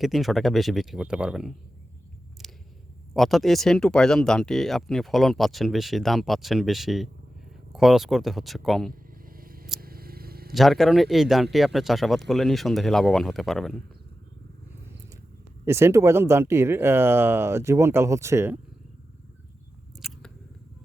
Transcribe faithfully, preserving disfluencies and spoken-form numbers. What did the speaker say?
তিনশো টাকা বেশি বিক্রি করতে পারবেন। অর্থাৎ এই সেন্টু পাইজাম ধানটি আপনি ফলন পাচ্ছেন বেশি, দাম পাচ্ছেন বেশি, খরচ করতে হচ্ছে কম, যার কারণে এই ধানটি আপনি চাষাবাদ করলে নিঃসন্দেহে লাভবান হতে পারবেন। এই সেন্টু পাইজাম ধানটির জীবনকাল হচ্ছে।